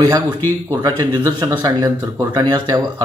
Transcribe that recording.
ह्या गोष्टी कोर्टाच्या निदर्शनास आणल्यानंतर कोर्टाने आज त्या